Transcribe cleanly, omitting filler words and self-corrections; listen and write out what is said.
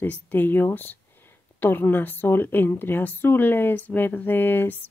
Destellos tornasol entre azules, verdes,